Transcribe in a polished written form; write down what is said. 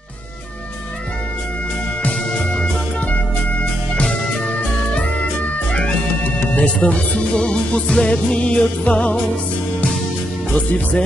Днес танцувам последният валс, да си взема.